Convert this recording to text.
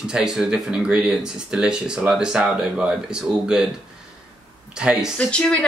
Taste all the different ingredients. It's delicious. I like the sourdough vibe. It's all good. Taste. The chewing